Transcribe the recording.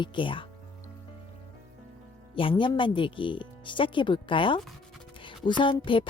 드릴게요. 양념 만들기 시작해 볼까요? 우선 배